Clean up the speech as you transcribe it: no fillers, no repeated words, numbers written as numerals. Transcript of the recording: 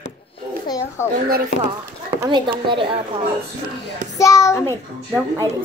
For your whole. Don't let it fall. I mean, don't let it fall. So I mean, don't let it.